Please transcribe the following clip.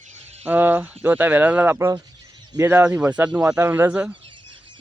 જો અત્યારે વહેલા વહેલા આપણે 2 દાડાથી વરસાદનું વાતાવરણ રહેશે.